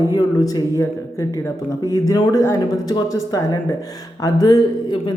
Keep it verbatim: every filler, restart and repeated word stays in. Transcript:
വഴിയുള്ളൂ ചെയ്യുക കെട്ടിയിടപ്പം. അപ്പോൾ ഇതിനോട് അനുബന്ധിച്ച് കുറച്ച് സ്ഥലമുണ്ട്, അത്.